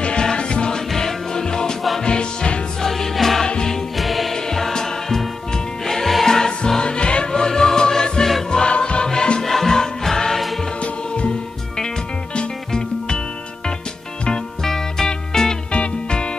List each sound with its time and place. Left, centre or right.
0.0 s music: left
0.7 s music: centre
2.8 s music: centre
4.5 s music: centre
6.8 s music: left
10.8 s music: left
12.4 s music: centre
14.6 s music: centre
15.7 s music: left